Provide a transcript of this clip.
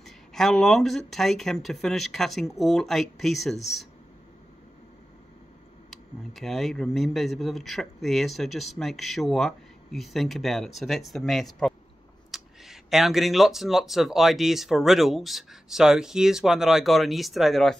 How long does it take him to finish cutting all 8 pieces? Okay, remember there's a bit of a trick there, so just make sure you think about it. So that's the maths problem. And I'm getting lots and lots of ideas for riddles. So here's one that I got on yesterday that I